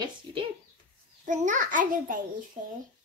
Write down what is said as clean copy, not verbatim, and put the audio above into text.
Yes, you did. But not other baby food.